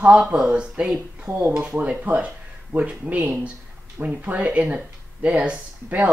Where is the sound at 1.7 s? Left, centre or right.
Right.